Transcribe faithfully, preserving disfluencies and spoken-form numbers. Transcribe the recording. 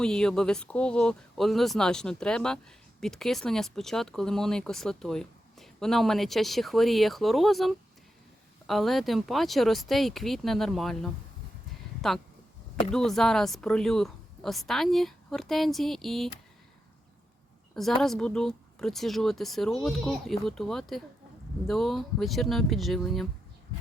Їй обов'язково однозначно треба підкислення спочатку лимонною кислотою. Вона у мене чаще хворіє хлорозом, але тим паче росте і квітне нормально. Так, піду зараз пролю останні гортензії і зараз буду проціжувати сироватку і готувати до вечірнього підживлення.